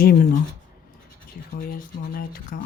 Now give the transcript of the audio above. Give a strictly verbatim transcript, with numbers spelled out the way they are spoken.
Zimno. Cicho jest monetka.